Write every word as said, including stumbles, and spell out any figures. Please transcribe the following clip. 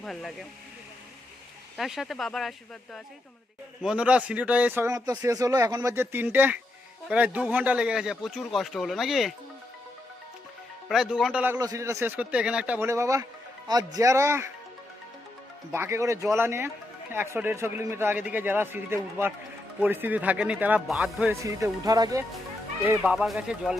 ভালো লাগে। তার সাথে বাবার আশীর্বাদ তো আছেই। তোমরা বন্ধুরা, সিঁড়িটা এই সবেমাত্র শেষ হলো, এখন বাজছে তিনটে, প্রায় দু ঘন্টা লেগে গেছে, প্রচুর কষ্ট হলো নাকি? প্রায় দু ঘন্টা লাগলো সিঁড়িটা শেষ করতে। এখানে একটা ভোলে বাবা। আর যারা বাঁকে করে জল আনে একশো দেড়শো কিলোমিটার আগে দিকে, যারা সিঁড়িতে উঠবার পরিস্থিতি থাকেনি, তারা বাধ্য হয়ে সিঁড়িতে উঠার আগে এই বাবার কাছে জল।